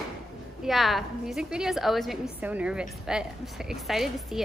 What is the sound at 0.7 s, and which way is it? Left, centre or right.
A woman's voice, centre.